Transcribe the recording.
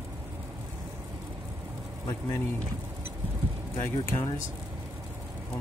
Like many Geiger counters,